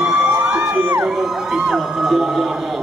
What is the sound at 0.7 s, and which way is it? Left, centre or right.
Music, right.